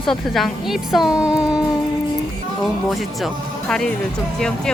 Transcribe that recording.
콘서트장 입성. 너무 멋있죠? 다리를 좀 띄엄띄엄.